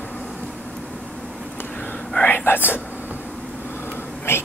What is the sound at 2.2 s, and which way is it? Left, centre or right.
Whispering, left.